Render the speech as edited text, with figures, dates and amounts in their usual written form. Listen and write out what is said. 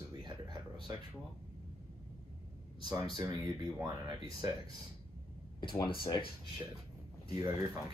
Heterosexual. So I'm assuming you'd be 1 and I'd be 6. It's 1 to 6. Shit. Do you have your phone?